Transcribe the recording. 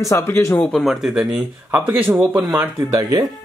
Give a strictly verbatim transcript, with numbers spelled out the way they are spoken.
Application open ಮಾಡ್ತಿದ್ದೇನೆ. Application open ಮಾಡ್ತಿದ್ದಾಗೆ.